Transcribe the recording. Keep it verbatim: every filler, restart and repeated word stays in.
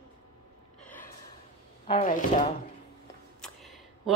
All right, y'all.